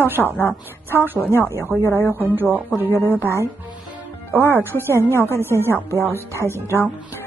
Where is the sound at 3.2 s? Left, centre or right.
Right.